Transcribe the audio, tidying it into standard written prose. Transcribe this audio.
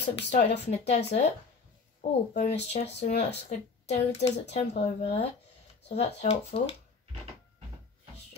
So we started off in the desert. Oh, bonus chest, and that's like a desert temple over there. So that's helpful.